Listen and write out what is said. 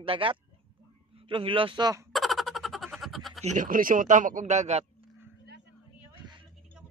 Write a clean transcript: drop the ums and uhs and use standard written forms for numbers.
Dagat? Long hiloso. Hindi ko ni siya tama kog dagat.